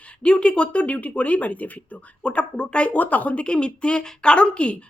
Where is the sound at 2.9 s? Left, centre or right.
Left.